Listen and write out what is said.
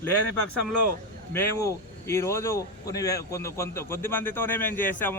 లేని పక్షంలో మేము ఈరోజు కొద్ది మందితోనే మేము చేసాము.